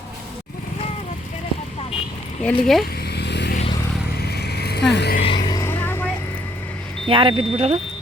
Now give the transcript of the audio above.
ಎಲ್ಲಿಗೆ? ಹಾಂ, ಯಾರ ಬಿದ್ದುಬಿಟ್ರದು?